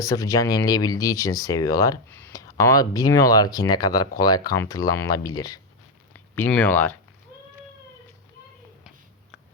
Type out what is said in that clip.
Sırf can yenileyebildiği için seviyorlar. Ama bilmiyorlar ki ne kadar kolay counterlanılabilir. Bilmiyorlar.